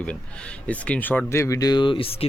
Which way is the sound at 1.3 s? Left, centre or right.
Left.